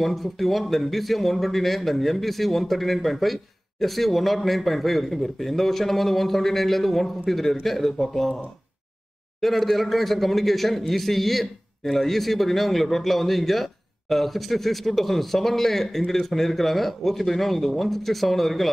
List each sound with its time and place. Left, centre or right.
0.0 s speech: centre
9.4 s speech: centre